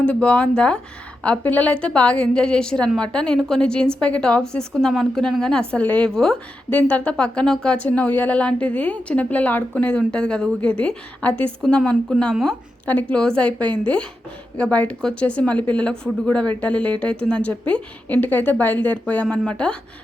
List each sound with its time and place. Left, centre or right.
0.0 s speech: centre
6.7 s speech: centre
12.2 s speech: centre
12.8 s speech: centre